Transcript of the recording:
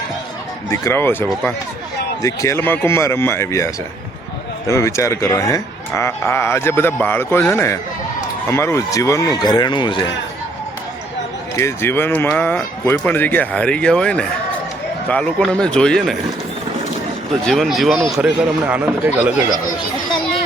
દીકરાઓ છે પપ્પા, જે ખેલ મહાકુંભમાં રમવા આવ્યા છે. તમે વિચાર કરો હે, આ જે બધા બાળકો છે ને, અમારું જીવનનું ઘરેણું છે કે જીવનમાં કોઈ પણ જગ્યાએ હારી ગયા હોય ને, તો આ લોકોને અમે જોઈએ ને તો જીવન જીવવાનું ખરેખર અમને આનંદ કંઈક અલગ જ આવે છે.